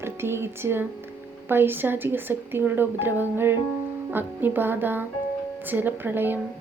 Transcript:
പ്രത്യേകിച്ച് പൈശാചിക ശക്തികളുടെ ഉപദ്രവങ്ങൾ, അഗ്നിബാധ, ജലപ്രളയം.